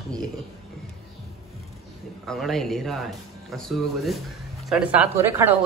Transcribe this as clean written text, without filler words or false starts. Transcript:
ये अंगड़ा ही ले रहा है। और सुबह को देख 7:30 हो रहे, खड़ा हो।